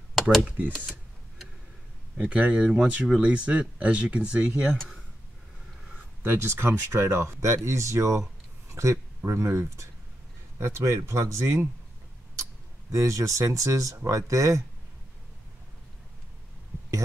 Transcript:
Break this. Okay, and once you release it, as you can see here, they just come straight off. That is your clip removed. That's where it plugs in. There's your sensors right there.